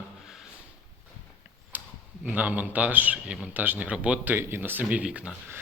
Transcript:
На монтаж і монтажні роботи, і на самі вікна.